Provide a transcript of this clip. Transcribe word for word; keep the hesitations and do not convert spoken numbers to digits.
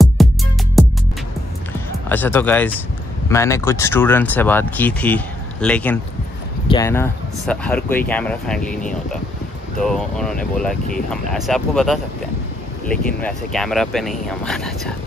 अच्छा तो गाइज़, मैंने कुछ स्टूडेंट से बात की थी, लेकिन क्या है ना, हर कोई कैमरा फ्रेंडली नहीं होता। तो उन्होंने बोला कि हम ऐसे आपको बता सकते हैं, लेकिन वैसे कैमरा पे नहीं हम आना चाहते।